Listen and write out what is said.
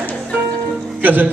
Каже.